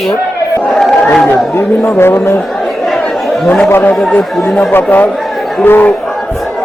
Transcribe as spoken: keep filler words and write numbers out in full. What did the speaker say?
এই যে বিভিন্ন ধরনের ধনে পাতা থেকে পুদিনা পাতা পুরো।